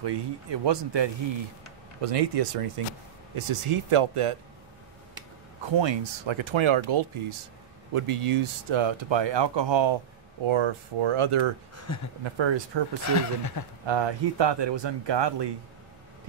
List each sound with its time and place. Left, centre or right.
0.0 s speech: right
2.0 s speech: right
3.3 s speech: right
5.8 s speech: right
11.9 s speech: left
12.4 s speech: right
13.0 s speech: left
13.8 s speech: right